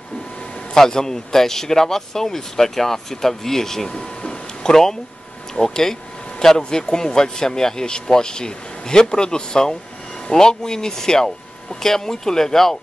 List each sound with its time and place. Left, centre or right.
0.7 s speech: centre